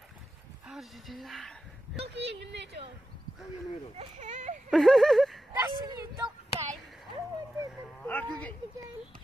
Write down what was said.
How did you do that? Doggy in the middle. Doggy in the middle. That's a new dog game.